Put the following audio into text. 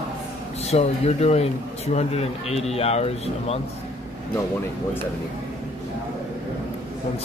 So you're doing 280 hours a month? No, 170.